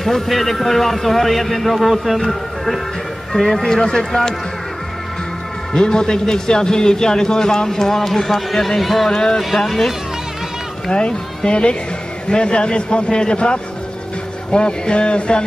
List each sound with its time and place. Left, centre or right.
0.0 s a man's voice: centre
5.7 s a man's voice: centre
9.1 s a man's voice: centre
9.6 s a man's voice: centre
10.9 s speech: left